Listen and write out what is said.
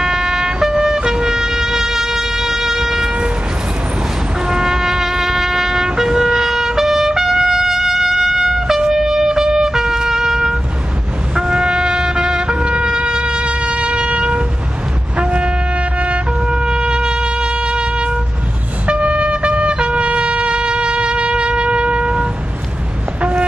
(no speech)